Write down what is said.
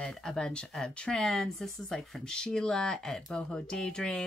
A bunch of trims. This is like from Sheila at Boho Daydream.